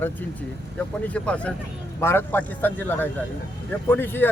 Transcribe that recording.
चीनची, 1965 भारत पाकिस्तानची लढाई झाली. 1900.